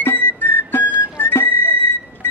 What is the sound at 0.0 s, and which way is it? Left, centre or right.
Music, left.